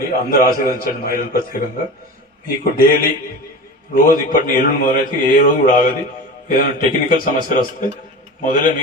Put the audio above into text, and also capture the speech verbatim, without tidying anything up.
అందరూ ఆశీర్వదించండి మహిళలు ప్రత్యేకంగా. మీకు డైలీ రోజు ఇప్పటి ఎల్లుండి మొదలైతే ఏ రోజు కూడా ఆగది. ఏదైనా టెక్నికల్ సమస్యలు వస్తే మొదలే.